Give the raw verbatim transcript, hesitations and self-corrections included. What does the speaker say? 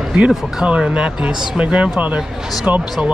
Beautiful color in that piece. My grandfather sculpts a lot.